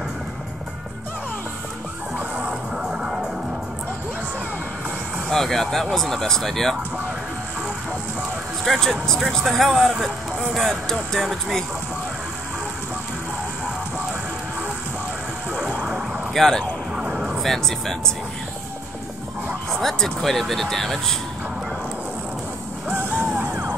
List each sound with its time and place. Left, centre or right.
2.3 s music: centre
5.3 s speech: centre
8.6 s speech: centre
15.6 s a sound: centre
16.3 s speech: centre
16.9 s a sound: centre
17.4 s speech: centre
19.7 s speech: centre
23.2 s music: right